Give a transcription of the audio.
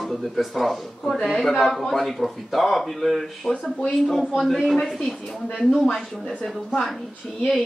De pe stradă. Corect, la companii profitabile. Și poți să pui într-un fond de investiții, unde nu mai știi unde se duc banii, ci ei.